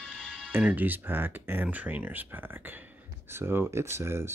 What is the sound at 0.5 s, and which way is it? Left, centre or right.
Speech, right.